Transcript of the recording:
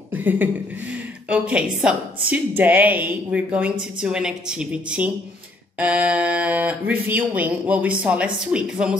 Okay, so today we're going to do an activity reviewing what we saw last week. Vamos